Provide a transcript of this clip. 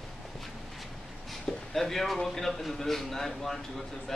Have you ever woken up in the middle of the night wanting to go to the